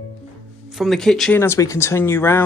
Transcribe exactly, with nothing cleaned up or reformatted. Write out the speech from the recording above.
From the kitchen, as we continue round,